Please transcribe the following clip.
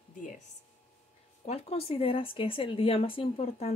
10. ¿Cuál consideras que es el día más importante?